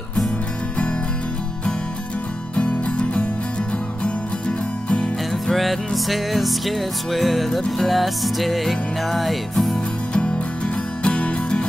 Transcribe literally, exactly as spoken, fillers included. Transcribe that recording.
And threatens his kids with a plastic knife.